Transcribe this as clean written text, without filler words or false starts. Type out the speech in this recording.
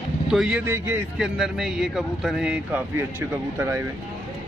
तो ये देखिए इसके अंदर में ये कबूतर हैं, काफ़ी अच्छे कबूतर आए हुए।